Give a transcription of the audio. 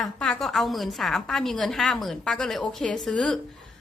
ป้าก็เอา13,000ป้ามีเงิน50,000ป้าก็เลยโอเคซื้อ